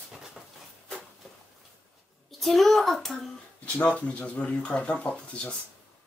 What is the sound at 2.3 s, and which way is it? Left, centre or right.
Speech, centre.